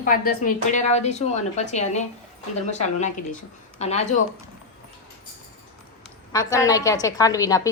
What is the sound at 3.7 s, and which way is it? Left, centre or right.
Speech, centre.